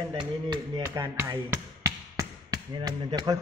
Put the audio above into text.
แต่นี้นี่มีอาการไอ นี่นะมันจะค่อย